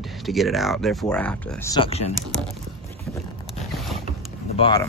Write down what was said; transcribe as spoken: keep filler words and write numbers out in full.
To get it out. Therefore, I have to suction the bottom.